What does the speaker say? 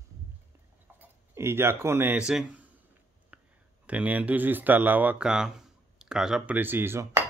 Y ya con ese, teniendo eso instalado acá, casa preciso.